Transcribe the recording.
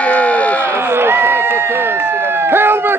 Hail.